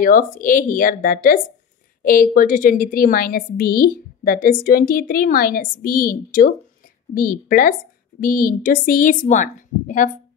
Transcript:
Of A here, that is A equal to 23 minus B, that is 23 minus B into B plus B into C is 1. We have